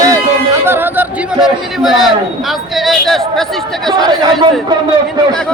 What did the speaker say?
হাজার হাজার জীবনের বিনিময়ে আজকে এই দেশ ফ্যাসিস্ট থেকে স্বাধীন হয়েছে। কিন্তু এখন।